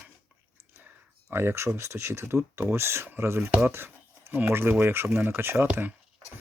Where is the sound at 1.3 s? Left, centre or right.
Right.